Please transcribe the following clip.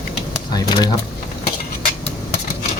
ใส่ไปเลยครับ